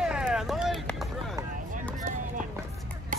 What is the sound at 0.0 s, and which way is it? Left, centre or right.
Vehicle, centre.